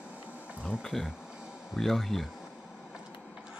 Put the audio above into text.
Okay. We are here.